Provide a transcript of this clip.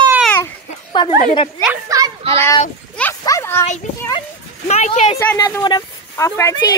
Last time Hello. Last time I began. Mike is another one of our friends. He